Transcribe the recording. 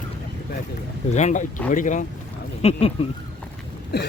ഇത് കണ്ട ഇക്ക് മേടിക്കണം.